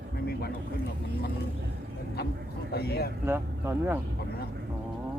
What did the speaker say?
ไม่มีวันเอาขึ้นหรอกมันทำทั้งปี เหรอต่อเนื่อง ก่อนนะ อ๋อ